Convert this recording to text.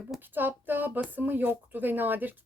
Bu kitapta basımı yoktu ve nadir.